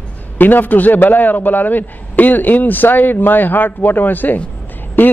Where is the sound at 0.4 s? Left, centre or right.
Left.